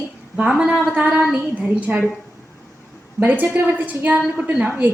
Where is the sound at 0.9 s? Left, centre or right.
Right.